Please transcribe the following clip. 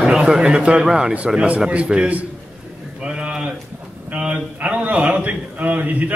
In the third round, he started messing up his face. But I don't know. I don't think he.